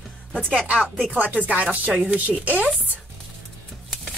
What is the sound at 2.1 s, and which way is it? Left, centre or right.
Speech, right.